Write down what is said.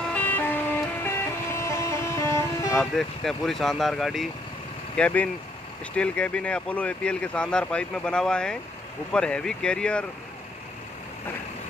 आप देख सकते हैं पूरी शानदार गाड़ी, cabin steel cabin है, अपोलो APL के शानदार पाइप में बना हुआ है। ऊपर हैवी कैरियर।